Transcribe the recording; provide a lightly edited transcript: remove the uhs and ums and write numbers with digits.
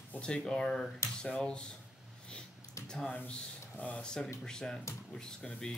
We'll take our sales times 70%, which is going to be